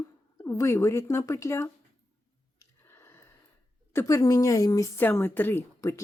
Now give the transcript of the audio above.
Виворітна петля. Тепер міняємо місцями три петлі.